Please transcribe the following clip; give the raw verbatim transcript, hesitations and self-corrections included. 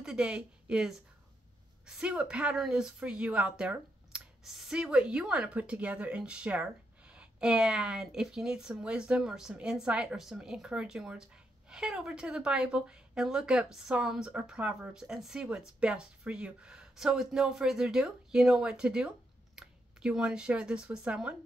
The day is see what pattern is for you out there. See what you want to put together and share. And if you need some wisdom or some insight or some encouraging words, head over to the Bible and look up Psalms or Proverbs and see what's best for you. So with no further ado, you know what to do. If you want to share this with someone,